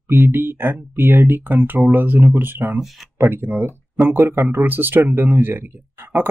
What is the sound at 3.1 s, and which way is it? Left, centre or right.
Speech, right.